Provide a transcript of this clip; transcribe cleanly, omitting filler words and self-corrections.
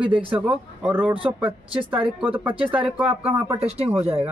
भी देख सको। और रोड शो 25 तारीख को, तो 25 तारीख को आपका वहाँ पर टेस्टिंग हो जाएगा।